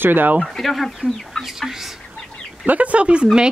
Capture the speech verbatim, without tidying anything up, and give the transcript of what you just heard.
Though. We don't have monsters. Look at Sophie's makeup.